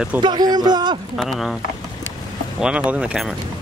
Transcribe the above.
Deadpool Black and Black. I don't know. Why am I holding the camera?